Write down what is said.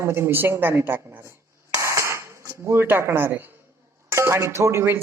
मध्ये मी शेंगदाणे टाकणार आहे, गूळ टाकणार आहे आणि थोडी वेल.